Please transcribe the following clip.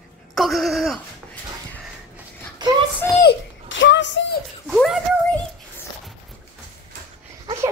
Go, go, go, go, go. Cassie! Cassie! Gregory! I can't.